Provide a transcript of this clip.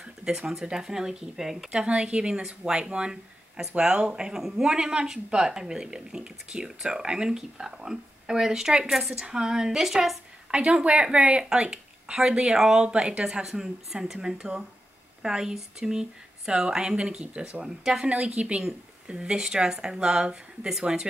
This one, so definitely keeping. Definitely keeping this white one as well. I haven't worn it much, but I really, really think it's cute, so I'm gonna keep that one. I wear the striped dress a ton. This dress, I don't wear it very, like, hardly at all, but it does have some sentimental values to me, so I am gonna keep this one. Definitely keeping this dress. I love this one. It's